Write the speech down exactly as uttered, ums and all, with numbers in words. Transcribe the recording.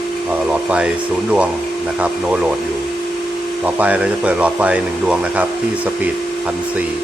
เอ่อหลอดไฟศูนย์ดวงนะครับ no load อยู่ ต่อไปเราจะเปิดหลอดไฟ หนึ่ง ดวงนะครับ ที่ speed พันสี่ร้อย